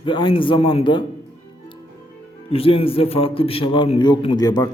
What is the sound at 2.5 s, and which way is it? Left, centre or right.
A man's voice, left.